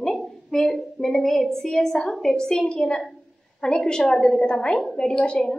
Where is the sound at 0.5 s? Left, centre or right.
Centre.